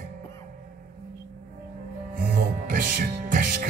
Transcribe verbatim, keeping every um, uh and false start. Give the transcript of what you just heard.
Но беше тежка.